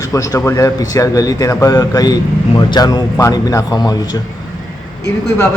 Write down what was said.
Constable જ્યારે PCR ગયેલી તેના પર કઈ મરચાંનું પાણી બી નાખવામાં આવ્યું છે. એવી કોઈ બાબત.